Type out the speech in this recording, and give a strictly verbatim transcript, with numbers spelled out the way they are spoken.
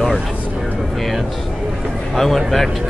Art. And I went back to